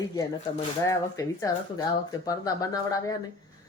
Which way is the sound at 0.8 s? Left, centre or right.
Centre.